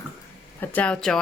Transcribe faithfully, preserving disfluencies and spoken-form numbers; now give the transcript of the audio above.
พระเจ้าจอร์จ.